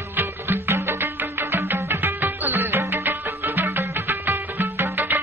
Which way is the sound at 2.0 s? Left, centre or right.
Right.